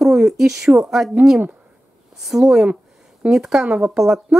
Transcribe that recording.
Крою еще одним слоем нетканого полотна.